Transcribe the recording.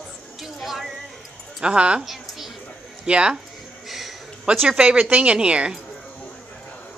Do water. Uh-huh. And feed. Yeah? What's your favorite thing in here?